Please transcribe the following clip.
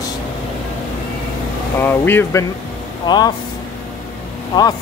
We have been off